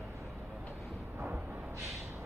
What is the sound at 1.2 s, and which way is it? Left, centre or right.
Music, right.